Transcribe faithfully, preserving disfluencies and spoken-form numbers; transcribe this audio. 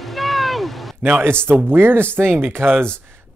No! Now, it's the weirdest thing because